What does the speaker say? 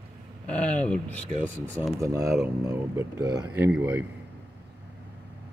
They're discussing something, I don't know, but anyway.